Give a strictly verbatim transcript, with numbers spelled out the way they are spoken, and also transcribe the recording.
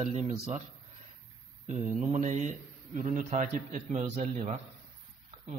Özelliğimiz var. E, numuneyi, ürünü takip etme özelliği var.